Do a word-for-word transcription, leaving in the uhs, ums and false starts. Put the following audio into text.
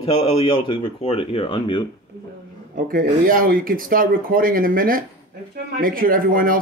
Tell Eliyahu to record it. Here, unmute. Okay, Eliyahu, you can start recording in a minute. Make sure everyone else.